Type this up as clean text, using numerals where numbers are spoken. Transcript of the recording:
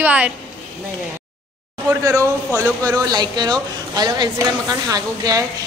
बार। नहीं, सपोर्ट करो, फॉलो करो, लाइक करो। और लोग Instagram account hack हो गया है।